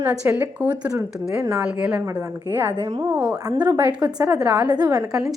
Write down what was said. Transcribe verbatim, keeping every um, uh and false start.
నా చెల్లి కూతురు ఉంటుంది, నాలుగేళ్ళు అనమాట దానికి. అదేమో అందరూ బయటకు వచ్చారు, అది రాలేదు. వెనకాల నుంచి.